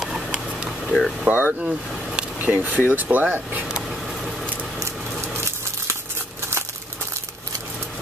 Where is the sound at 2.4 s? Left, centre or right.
Right.